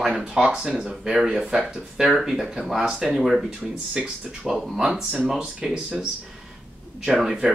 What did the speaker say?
Toxin is a very effective therapy that can last anywhere between 6 to 12 months in most cases. Generally very